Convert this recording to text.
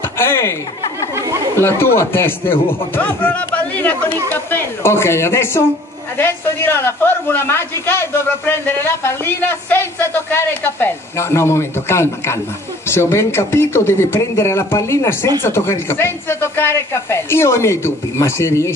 Ehi, la tua testa è vuota. Copro la pallina con il cappello. Ok, adesso? Adesso dirò la formula magica e dovrò prendere la pallina senza toccare il cappello. No, no, un momento, calma, calma. Se ho ben capito, devi prendere la pallina senza toccare il cappello. Senza toccare il cappello. Io ho i miei dubbi, ma se riesci.